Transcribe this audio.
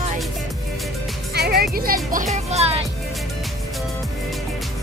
I heard you said butterfly.